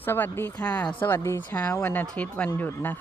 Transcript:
สวัสดีค่ะ สวัสดีเช้าวันอาทิตย์วันหยุดนะ